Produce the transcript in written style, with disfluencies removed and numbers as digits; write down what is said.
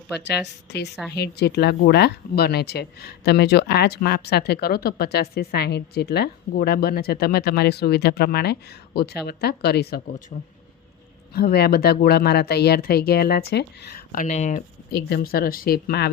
50થી 60 જેટલા ગોળા બને છે. તમે જો આ જ માપ સાથે કરો તો 50થી 60 જેટલા ગોળા બને છે. તમે તમારી સુવિધા પ્રમાણે ઓછા વત્તા કરી શકો છો. હવે આ બધા ગોળા મારા તૈયાર થઈ ગયેલા છે અને એકદમ સરસ શેપમાં.